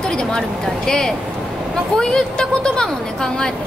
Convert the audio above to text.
人でもあるみたいで、まあ、こういった言葉もね考えて。